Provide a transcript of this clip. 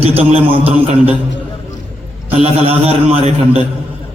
വ്യക്തിത്വങ്ങളെ മാത്രം കണ്ട്, നല്ല കലാകാരന്മാരെ കണ്ട്.